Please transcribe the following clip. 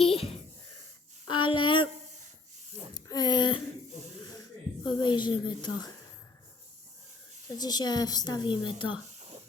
Ale obejrzymy to. Znaczy się wstawimy to.